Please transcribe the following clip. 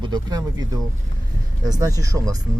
Буде окреме відео. Значить, що в нас?